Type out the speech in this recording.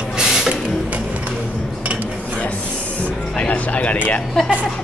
Yes. I got it, yeah.